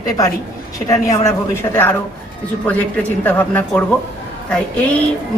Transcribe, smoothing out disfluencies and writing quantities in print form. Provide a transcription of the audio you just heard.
পারি, সেটা নিয়ে আমরা ভবিষ্যতে আরও কিছু প্রজেক্টে চিন্তাভাবনা করব। তাই এই